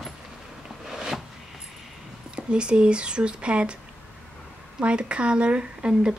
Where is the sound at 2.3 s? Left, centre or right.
Centre.